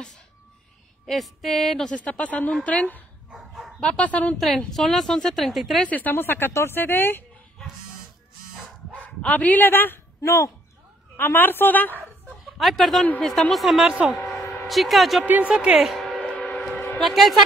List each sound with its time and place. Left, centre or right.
1.0 s a woman's voice: centre
2.0 s speech: centre
3.3 s bow-wow: centre
3.8 s speech: centre
4.4 s a woman's voice: centre
5.9 s speech: left
9.0 s speech: centre
10.2 s speech: left
11.1 s speech: left
12.5 s a woman's voice: centre
15.2 s speech: right
15.9 s a sound: centre
16.2 s music: centre
16.9 s a woman's voice: centre